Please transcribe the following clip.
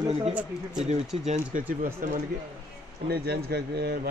మనకి ఇది వచ్చి జెంట్స్ కర్చీఫ్ వస్తే మనకి అన్ని జెంట్స్.